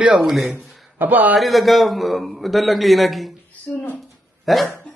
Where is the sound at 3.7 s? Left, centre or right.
Centre.